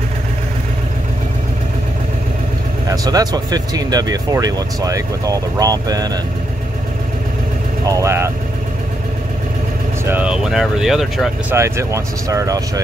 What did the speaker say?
Yeah, so that's what 15W40 looks like with all the romping and all that. So whenever the other truck decides it wants to start, I'll show